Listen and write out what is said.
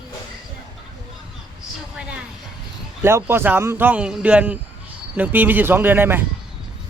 ไม่ค่อยได้ แล้วป.3ท่องเดือน1 ปีมี12 เดือนได้ไหม?